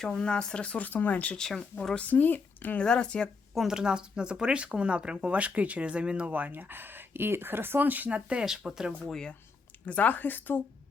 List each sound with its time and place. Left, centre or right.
0.0 s speech: centre
1.4 s speech: centre
2.0 s speech: left
2.7 s speech: centre
3.5 s speech: centre
8.4 s speech: centre
9.8 s speech: centre